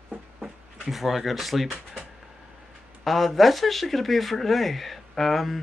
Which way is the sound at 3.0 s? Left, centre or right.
Centre.